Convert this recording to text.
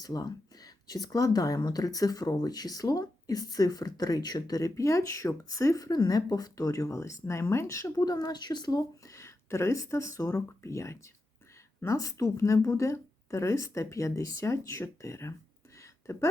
Числа. Чи складаємо трицифрове число із цифр 3, 4, 5, щоб цифри не повторювались. Найменше буде у нас число 345. Наступне буде 354. Тепер